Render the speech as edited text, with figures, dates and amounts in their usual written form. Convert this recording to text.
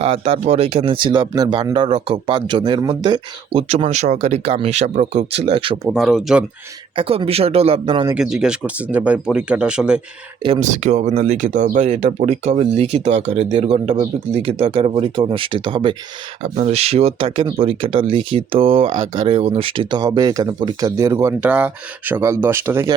আর তারপর এখানে ছিল আপনার ভান্ডার রক্ষক 5 জন, এর মধ্যে উচ্চমান সহকারী কাম হিসাব রক্ষক ছিল 115 জন। এখন বিষয়টা হলো, আপনারা অনেকে জিজ্ঞেস করছেন যে ভাই পরীক্ষাটা আসলে এমসিকিউ হবে না লিখিত হবে? ভাই এটা পরীক্ষা হবে লিখিত আকারে, 1.5 ঘন্টা ব্যাপী লিখিত আকারে পরীক্ষা অনুষ্ঠিত হবে। আপনারা শিওর থাকেন পরীক্ষাটা লিখিত আকারে অনুষ্ঠিত হবে। এখানে পরীক্ষা 1.5 ঘন্টা, সকাল 10টা থেকে।